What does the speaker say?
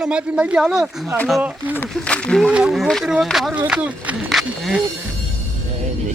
માફી માંગી, હાલો. હાલો. નોકરી હોત તો સારું હતું.